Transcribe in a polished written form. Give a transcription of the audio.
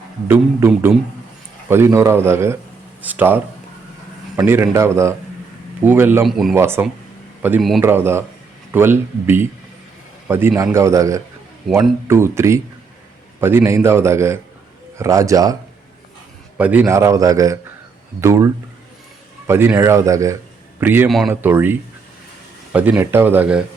டும் டும் டும், 11வதாக ஸ்டார், 12வதா பூவெல்லாம் உன்வாசம், 13வதா 12B, 14வதாக 1 2 3, 15வதாக ராஜா, 16வதாக தூள், 17வதாக பிரியமான தோழி, 18வதாக.